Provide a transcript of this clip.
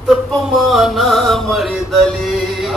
ته په ما نه مړېدلې.